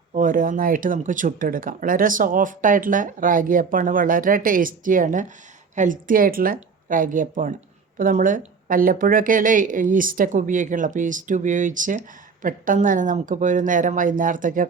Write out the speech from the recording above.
ഓരോന്നായിട്ട് നമുക്ക് ചുട്ടെടുക്കാം. വളരെ സോഫ്റ്റായിട്ടുള്ള റാഗിയപ്പമാണ്, വളരെ ടേസ്റ്റിയാണ്, ഹെൽത്തി ആയിട്ടുള്ള റാഗിയപ്പമാണ്. അപ്പോൾ നമ്മൾ വല്ലപ്പോഴൊക്കെ അല്ലേ ഈസ്റ്റൊക്കെ ഉപയോഗിക്കുള്ളൂ. അപ്പോൾ ഈസ്റ്റ് ഉപയോഗിച്ച് പെട്ടെന്ന് തന്നെ നമുക്കിപ്പോൾ ഒരു നേരം വൈകുന്നേരത്തേക്കൊക്കെ.